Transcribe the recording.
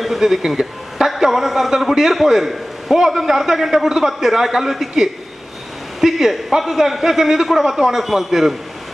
ಸುದ್ದಿ ದಿಕ್ಕಿನ್ಗೆ ಟಕ್ಕ ಒಣ ಅರ್ಧ ಬುಡಿಯರ್ ಪೋಯರು ಹೋದೊಂದು ಅರ್ಧ ಗಂಟೆ ಬಿಡ್ದು ಬತ್ತೀರ ಆ ಕಲ್ವೆ ತಿಕ್ಕಿ ತಿಕ್ಕಿ 10 ಸ್ಟೇಷನ್ ಇದು ಕೂಡ ಬತ್ತು ಒಣಸ್ ಮಲ್ತೀರು.